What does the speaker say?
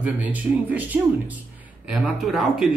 Obviamente, investindo nisso. É natural que eles